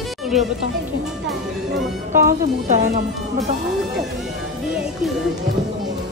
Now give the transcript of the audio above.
बोल रहे हो बताओ, कहाँ से भूत आया नमक बताओ।